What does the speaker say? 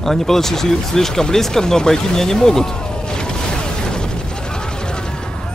Они подошли слишком близко, но обойти меня не могут.